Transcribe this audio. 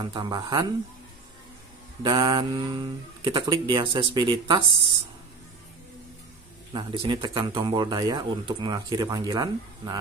Tambahan, dan kita klik di aksesibilitas. Nah, di sini tekan tombol daya untuk mengakhiri panggilan. Nah,